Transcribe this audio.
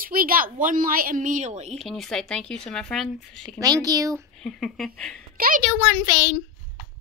We got one light immediately. Can you say thank you to my friend so she can hear? Thank you. Can I do one thing?